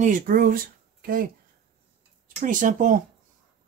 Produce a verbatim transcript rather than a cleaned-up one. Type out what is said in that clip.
These grooves, okay, it's pretty simple.